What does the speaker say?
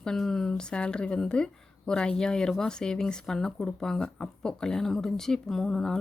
Husband salary வந்து ஒரு 5000 ரூபா சேவிங்ஸ் பண்ண கொடுப்பாங்க. அப்போது கல்யாணம் முடிஞ்சு இப்போ 3-4.